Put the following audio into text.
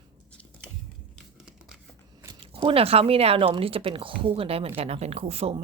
คุณกับเขามีแนวโน้มที่จะเป็นคู่กันได้เหมือนกันนะเป็นคู่โซ